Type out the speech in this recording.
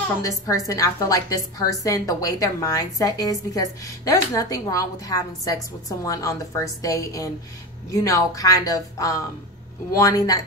From this person. I feel like this person, the way their mindset is, because there's nothing wrong with having sex with someone on the first date and, you know, kind of wanting that.